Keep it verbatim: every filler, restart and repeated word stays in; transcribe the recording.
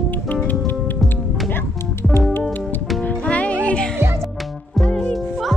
Hi. Hi.